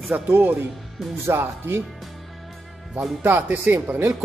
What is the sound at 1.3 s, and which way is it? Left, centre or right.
Speech, right.